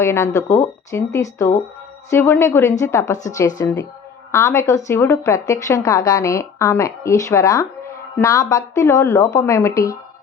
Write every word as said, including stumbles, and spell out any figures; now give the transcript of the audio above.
పోయినందుకు చింతిస్తూ శివుణ్ణి గురించి తపస్సు చేసింది. ఆమెకు శివుడు ప్రత్యక్షం కాగానే ఆమె, ఈశ్వర, నా భక్తిలో లోపమేమిటి?